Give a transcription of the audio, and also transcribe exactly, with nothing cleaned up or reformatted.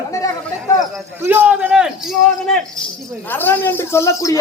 மன்னராக படைத்தார். துரியோதனன் துரியோதனன் நரன் என்று சொல்லக்கூடிய.